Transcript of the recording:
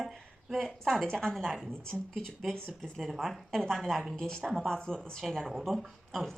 Ve sadece Anneler Günü için küçük bir sürprizleri var. Evet, Anneler Günü geçti ama bazı şeyler oldu. O yüzden.